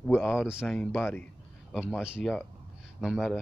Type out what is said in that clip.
We're all the same body of Mashiach. No matter